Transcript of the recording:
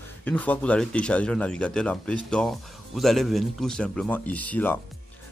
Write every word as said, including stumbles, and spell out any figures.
Une fois que vous allez télécharger le navigateur dans Play Store, vous allez venir tout simplement ici là.